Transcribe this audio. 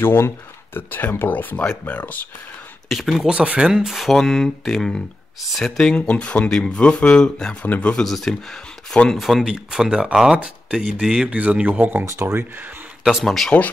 The Temple of Nightmares. Ich bin großer Fan von dem Setting und von dem Würfel, ja, von dem Würfelsystem, von der Art der Idee dieser New Hong Kong Story, dass man Schauspieler